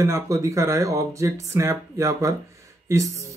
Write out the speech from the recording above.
आपको दिखा रहा है ऑब्जेक्ट स्नैप, यहाँ पर इस